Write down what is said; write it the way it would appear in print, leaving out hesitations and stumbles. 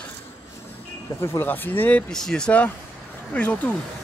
Puis après, il faut le raffiner, puis ci et ça. Eux, ils ont tout.